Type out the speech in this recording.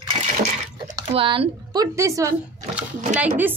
One. Put this one like this.